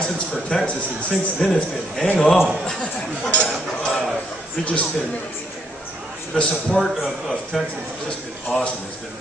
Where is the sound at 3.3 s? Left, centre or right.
Left.